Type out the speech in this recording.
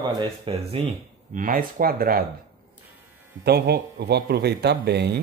Trabalhar esse pezinho mais quadrado. Então eu vou aproveitar bem.